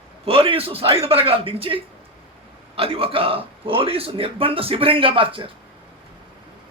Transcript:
Police సాయుధ బలగాలు దించి అది ఒక పోలీసు నిర్బంధ శిబిరంగా మార్చారు.